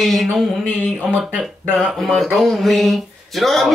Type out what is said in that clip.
Do you know what I